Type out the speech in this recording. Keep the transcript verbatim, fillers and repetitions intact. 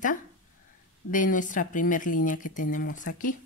De nuestra primer línea que tenemos aquí.